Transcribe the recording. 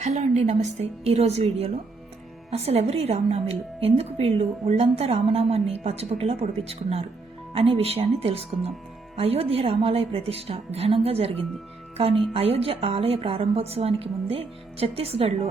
Hello అండి, నమస్తే. ఈరోజు వీడియోలో అసలు ఎవరి రామనామీలు, ఎందుకు వీళ్ళు ఒళ్ళంతా రామనామాన్ని పచ్చబొట్టులా పొడిపించుకున్నారు అనే విషయాన్ని తెలుసుకుందాం. అయోధ్య రామాలయ ప్రతిష్ఠ ఘనంగా జరిగింది. కానీ అయోధ్య ఆలయ ప్రారంభోత్సవానికి ముందే ఛత్తీస్గఢ్లో